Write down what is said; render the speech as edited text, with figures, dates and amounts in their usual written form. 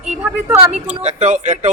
এইভাবে তো আমি কোনো একটা।